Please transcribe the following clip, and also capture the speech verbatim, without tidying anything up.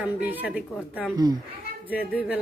বিয়ে শাদী করতাম, যে দুই বেলা।